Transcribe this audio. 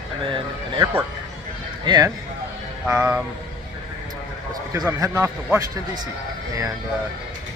I'm in an airport, and it's because I'm heading off to Washington, D.C. And